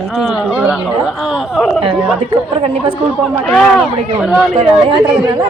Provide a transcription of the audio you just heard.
LKG போயிடுவாங்க. அதுக்கப்புறம் கண்டிப்பாக ஸ்கூல் போக மாட்டேன், அடம் பிடிக்கும். இப்போ விளையாடுறதுனால.